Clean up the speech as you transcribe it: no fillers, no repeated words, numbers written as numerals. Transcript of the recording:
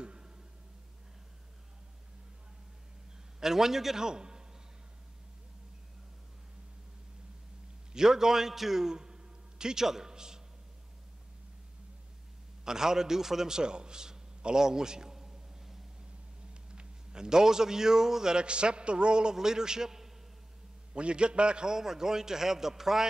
And when you get home, you're going to teach others on how to do for themselves along with you. And those of you that accept the role of leadership, when you get back home, are going to have the prime.